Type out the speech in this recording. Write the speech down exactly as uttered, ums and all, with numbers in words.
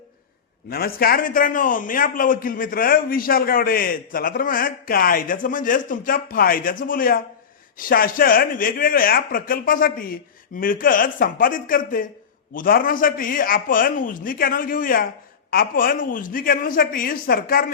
नमस्कार मित्रांनो, मी आपला वकील मित्र विशाल गावडे. चला तर मग कायद्याचं म्हणजेच तुमच्या फायद्याचं बोलूया. शासन वेगवेगळ्या प्रकल्पासाठी मिळकत संपादित करते. उदाहरणासाठी आपण उजनी कॅनल घेऊया. आपण उजनी कॅनलसाठी सरकारने.